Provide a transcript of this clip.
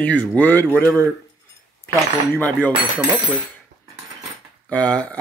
Use wood, whatever platform you might be able to come up with.